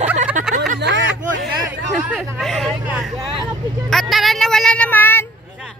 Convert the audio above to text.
At tara na, wala naman.